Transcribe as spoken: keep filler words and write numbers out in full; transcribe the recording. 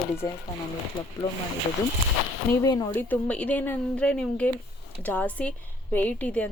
ಡಿಸೈನ್ಸ್ನ ನಾನು ಇವತ್ತು ಅಪ್ಲೋಡ್ ಮಾಡಿರೋದು. ನೀವೇ ನೋಡಿ. ತುಂಬ ಇದೇನೆಂದರೆ ನಿಮಗೆ ಜಾಸ್ತಿ ವೆಯ್ಟ್ ಇದೆ.